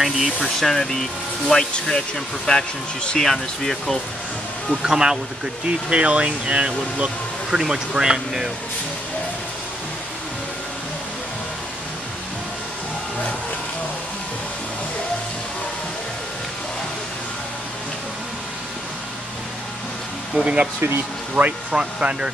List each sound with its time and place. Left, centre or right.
0.0 s speech: centre
0.6 s speech: centre
4.8 s speech: centre
5.7 s speech: right
7.5 s speech: centre
20.3 s speech: right
21.4 s speech: right
21.7 s speech: right